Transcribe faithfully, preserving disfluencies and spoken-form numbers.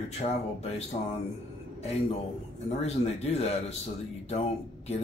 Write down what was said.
Your travel based on angle, and the reason they do that is so that you don't get